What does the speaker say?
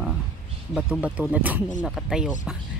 Bato-bato na ito na nakatayo.